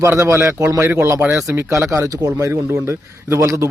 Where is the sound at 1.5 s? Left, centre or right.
Right.